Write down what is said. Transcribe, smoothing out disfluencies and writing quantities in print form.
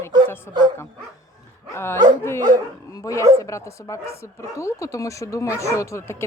Як і ця собака. Люди бояться брати собак з притулку, тому що думають, що от таке.